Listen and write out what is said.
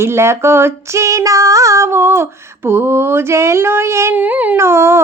ఇలకొచ్చినావు పూజలు ఎన్నో.